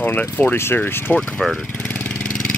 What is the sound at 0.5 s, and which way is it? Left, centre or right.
Speech, left.